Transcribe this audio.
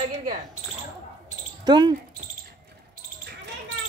गिर गया। तुम।